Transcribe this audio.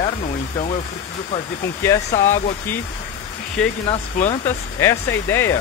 Então eu preciso fazer com que essa água aqui chegue nas plantas. Essa é a ideia.